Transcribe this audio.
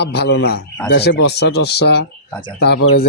ভালো না, দেশে বর্ষা টর্ষা, তারপরে।